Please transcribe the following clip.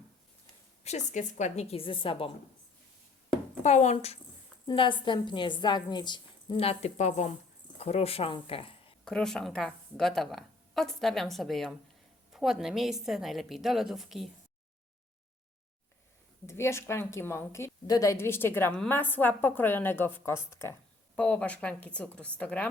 Wszystkie składniki ze sobą połącz, następnie zagnieć na typową kruszonkę. Kruszonka gotowa. Odstawiam sobie ją w chłodne miejsce, najlepiej do lodówki. Dwie szklanki mąki. Dodaj 200 g masła pokrojonego w kostkę. Połowa szklanki cukru 100 g.